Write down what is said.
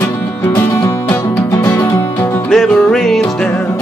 Never rains down.